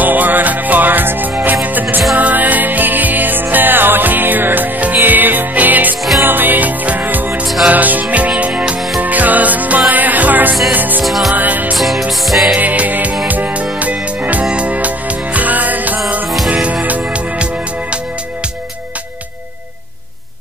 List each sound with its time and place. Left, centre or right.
0.0 s music: right
11.1 s music: centre
11.3 s music: right
11.7 s music: centre
12.5 s music: right
14.4 s music: right